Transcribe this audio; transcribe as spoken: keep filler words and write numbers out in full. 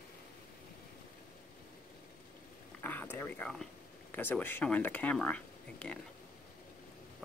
Ah, there we go. Because it was showing the camera again.